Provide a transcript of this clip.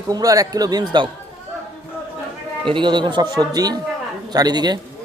কুমড়ো আর 1 kilo beans দাও। এদিকে দেখুন সব সবজি চারিদিকে।